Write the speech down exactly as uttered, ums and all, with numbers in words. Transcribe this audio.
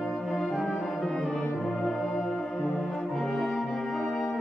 (no speech)